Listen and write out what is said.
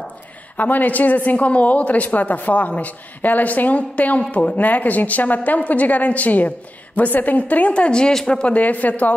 A Monetizze, assim como outras plataformas, elas têm um tempo, né, que a gente chama tempo de garantia. Você tem 30 dias para poder efetuar.